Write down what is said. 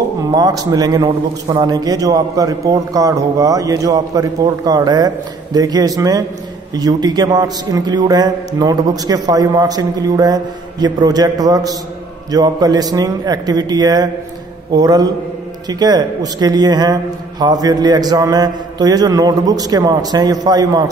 Marks मिलेंगे notebooks बनाने के। जो आपका रिपोर्ट कार्ड होगा, ये जो आपका रिपोर्ट कार्ड है, देखिए इसमें यूटी के मार्क्स इंक्लूड हैं, नोटबुक्स के 5 मार्क्स इंक्लूड हैं, ये प्रोजेक्ट वर्क्स जो आपका लिसनिंग एक्टिविटी है, ओरल, ठीक है, उसके लिए हैं, half yearly exam है। तो ये जो नोटबुक्स के मार्क्स हैं ये 5 मार्क्स।